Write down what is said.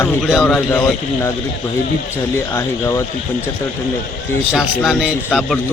उघड्यावर आले आहेत. गावातील नागरिक भयभीत झाले आहे. गावातील 75% शासनाने ताबडतोब.